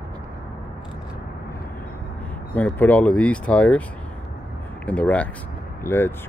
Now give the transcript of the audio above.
We're gonna put all of these tires in the racks. Let's